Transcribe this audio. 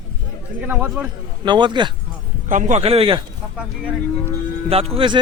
इनके 90 बड़े. 90 क्या? काम को अकेले हो क्या? सब काम की गारंटी. दांत को कैसे?